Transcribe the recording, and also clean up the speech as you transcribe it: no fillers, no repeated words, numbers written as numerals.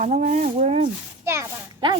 แล้วมา worm. จับอ่ะ ได้.